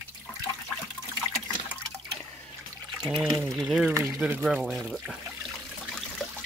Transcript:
And get every bit of gravel out of it.